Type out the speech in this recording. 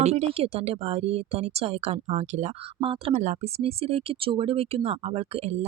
അവിടേക്ക് തന്റെ ഭാര്യയെ തനിച്ചയക്കാൻ ആകില്ല. മാത്രമല്ല ബിസിനസ്സിലേക്ക് ചുവടുവെക്കുന്ന അവൾക്ക് എല്ലാ.